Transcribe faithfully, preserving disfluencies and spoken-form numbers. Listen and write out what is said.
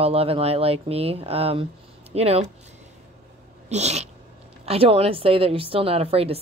All love and light like me. Um, you know, I don't wanna say that you're still not afraid to